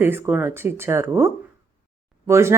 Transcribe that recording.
తీసుకొని వచ్చి ఇచ్చారు. భోజనం.